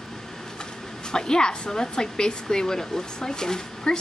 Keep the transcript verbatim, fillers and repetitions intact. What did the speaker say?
But yeah, so that's like basically what it looks like in person.